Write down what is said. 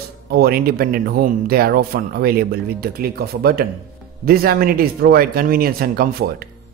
Over independent home, they are often available with the click of a button. These amenities provide convenience and comfort.